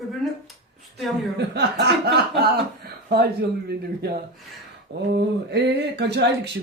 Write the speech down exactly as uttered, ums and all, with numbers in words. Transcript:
Öbürünü tutlayamıyorum. Ay canım benim ya. Oo, ee, kaç aylık şimdi?